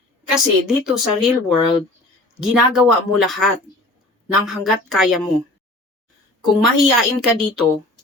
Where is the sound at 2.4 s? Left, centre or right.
Centre.